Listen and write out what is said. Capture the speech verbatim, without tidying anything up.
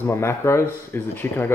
My macros is the chicken I got.